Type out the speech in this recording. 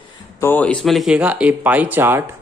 तो इसमें लिखिएगा a pie chart.